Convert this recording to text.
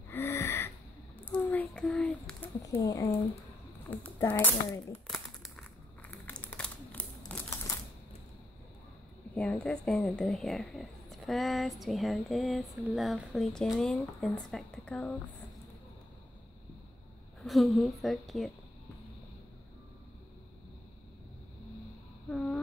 Oh my god. Okay, I'm dying already. Okay, I'm just going to do here first. First, we have this lovely Jimin in spectacles. He's so cute.